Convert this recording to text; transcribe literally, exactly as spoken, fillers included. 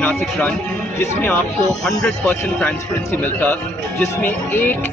Nashik run, जिसमें आपको hundred percent transparency मिलता, जिसमें एक।